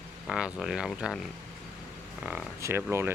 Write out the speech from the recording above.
สวัสดีครับทุกท่าน เชฟโรเล